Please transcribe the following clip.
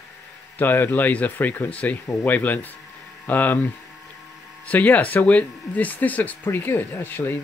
Diode laser frequency or wavelength. So yeah, so this looks pretty good actually.